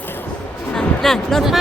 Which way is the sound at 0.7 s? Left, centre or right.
Centre.